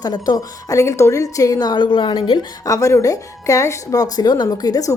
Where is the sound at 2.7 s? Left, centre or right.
Left.